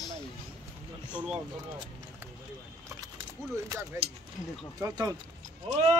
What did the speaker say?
देखो, चल, चल।